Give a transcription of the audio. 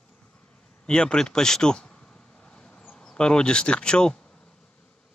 Я предпочту породистых пчел.